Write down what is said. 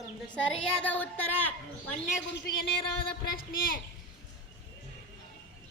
ಸರಿಯಾದ ಉತ್ತರ. ಒಂದನೇ ಗುಂಪಿಗೆ ನೇರವಾದ ಪ್ರಶ್ನೆ.